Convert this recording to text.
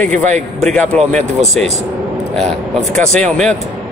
Quem que vai brigar pelo aumento de vocês? É, vão ficar sem aumento?